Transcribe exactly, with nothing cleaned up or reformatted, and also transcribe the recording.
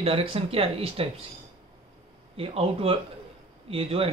Direction क्या है, इस टाइप से ये आउटवर्ड, ये जो है।